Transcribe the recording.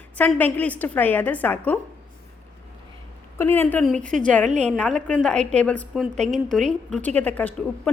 ಸಣ್ಣ ಬೆಂಕಿಲಿ ಇಷ್ಟು ಫ್ರೈ ಆದರೆ ಸಾಕು. ಕೊನೆಯ ನಂತರ ಒಂದು ಮಿಕ್ಸಿ ಜಾರಲ್ಲಿ 4ರಿಂದ 5 ಟೇಬಲ್ ಸ್ಪೂನ್ ತೆಂಗಿನ ತುರಿ, ರುಚಿಗೆ ತಕ್ಕಷ್ಟು ಉಪ್ಪನ್ನು.